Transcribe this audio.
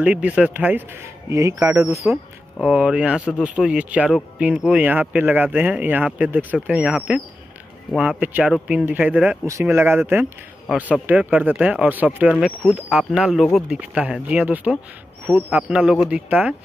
2028 यही कार्ड है दोस्तों। और यहाँ से दोस्तों ये चारों पिन को यहाँ पे लगाते हैं। यहाँ पे देख सकते हैं, यहाँ पे वहाँ पे चारों पिन दिखाई दे रहा है, उसी में लगा देते हैं और सॉफ्टवेयर कर देते हैं। और सॉफ्टवेयर में खुद अपना लोगो दिखता है। जी हाँ दोस्तों, खुद अपना लोगो दिखता है।